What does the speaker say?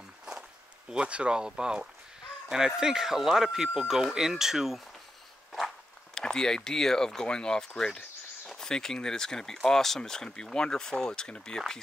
What's it all about? And I think a lot of people go into the idea of going off-grid thinking that it's going to be awesome, it's going to be wonderful, it's going to be a peace.